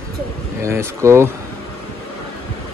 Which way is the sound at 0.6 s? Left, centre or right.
Centre.